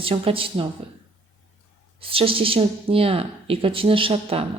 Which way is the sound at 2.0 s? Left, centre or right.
Centre.